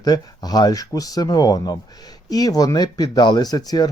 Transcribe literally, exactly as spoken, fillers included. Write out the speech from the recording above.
Гальшку з Симеоном. І вони піддалися ці.